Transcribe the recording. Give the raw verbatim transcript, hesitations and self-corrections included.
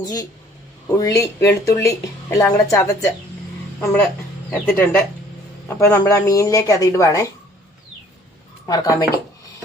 ഇഞ്ചി, ഉള്ളി, വെളുത്തുള്ളി എല്ലാം കൂടെ ചതച്ച് നമ്മൾ എടുത്തിട്ടുണ്ട്. അപ്പോൾ നമ്മൾ ആ മീനിലേക്ക് അത് ഇടുവാണേ വറക്കാൻ വേണ്ടി.